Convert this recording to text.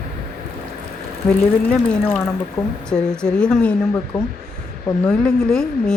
വലിയ വലിയ മീനും വേണം വെക്കും, ചെറിയ ചെറിയ മീനും വെക്കും. ഒന്നുമില്ലെങ്കിൽ.